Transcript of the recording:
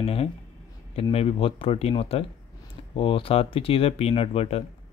हैं, इनमें भी बहुत प्रोटीन होता है। और सातवीं चीज़ है पीनट बटर।